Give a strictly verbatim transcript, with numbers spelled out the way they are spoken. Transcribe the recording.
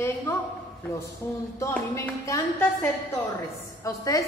Tengo, los junto. A mí me encanta hacer torres. ¿A ustedes?